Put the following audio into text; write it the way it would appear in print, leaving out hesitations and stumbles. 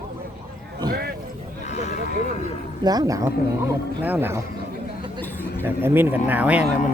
หนาวหนาวพี่น้องหนาวหนาว แต่แอดมินกันหนาวแห้งนะมัน